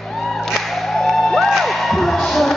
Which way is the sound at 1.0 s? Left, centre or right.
Centre.